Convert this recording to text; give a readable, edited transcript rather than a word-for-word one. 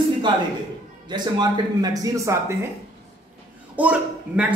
निकाले गए, जैसे मार्केट में मैगजीन्स आते हैं और।